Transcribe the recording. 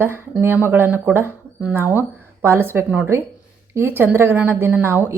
ನಿಯಮಗಳನ್ನು ಕೂಡ ನಾವು ಪಾಲಿಸ್ಬೇಕು ನೋಡ್ರಿ. ಈ ಚಂದ್ರಗ್ರಹಣದ ದಿನ ನಾವು.